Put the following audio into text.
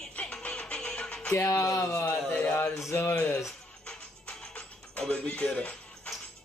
क्या बात है यार, जबरदस्त। अब भी तेरा।